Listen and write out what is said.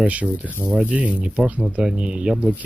Выращивают их на воде, и не пахнут они, яблоки.